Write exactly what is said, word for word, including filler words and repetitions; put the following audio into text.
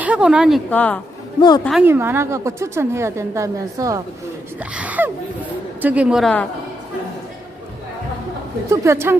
하고 나니까 뭐 당이 많아갖고 추천해야 된다면서 저기 뭐라 투표 참.